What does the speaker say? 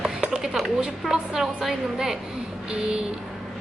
이렇게 다 50 플러스라고 써있는데 이